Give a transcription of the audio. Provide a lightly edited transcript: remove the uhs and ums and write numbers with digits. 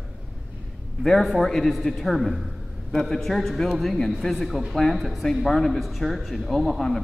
Therefore, it is determined that the church building and physical plant at St. Barnabas Church in Omaha,